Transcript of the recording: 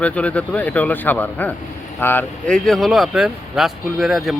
চলে যেতে হবে, এটা হলো সাভার। হ্যাঁ, আর এই যে হলো আপনার রাজফুলবাড়িয়া যে।